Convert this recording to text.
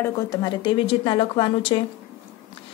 બાળકો, તમારે તેવી જ રીતના લખવાનું છે.